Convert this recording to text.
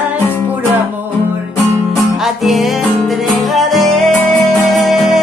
Puro amor a ti entregaré.